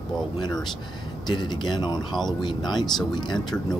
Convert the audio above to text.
Winners. Did it again on Halloween night, so we entered no.